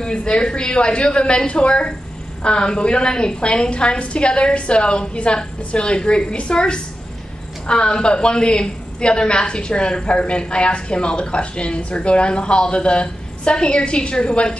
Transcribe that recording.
Who's there for you. I do have a mentor, but we don't have any planning times together, so he's not necessarily a great resource. But one of the other math teacher in our department, I ask him all the questions, or go down the hall to the second year teacher who went